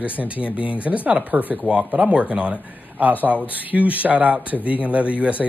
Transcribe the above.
To sentient beings, and it's not a perfect walk, but I'm working on it. So I would huge shout out to Vegan Leather USA.